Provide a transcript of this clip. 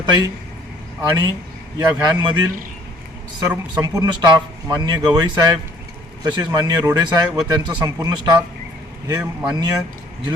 ताई आणि या व्हॅनमधील सर्व संपूर्ण स्टाफ, माननीय गवई साहेब तसेच माननीय रोडे साहेब व त्यांचा संपूर्ण स्टाफ हे माननीय जिल्हा.